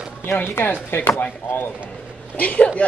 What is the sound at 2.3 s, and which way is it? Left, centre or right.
Speech, left.